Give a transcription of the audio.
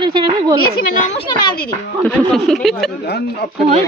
बेसीमा नमुस् न माल दिदी।